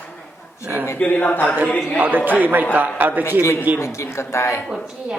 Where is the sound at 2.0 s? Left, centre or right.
Right.